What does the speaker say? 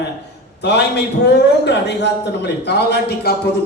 தாய்மை போன்று அடைகாத்த நம்மளை தாலாட்டி காப்பது.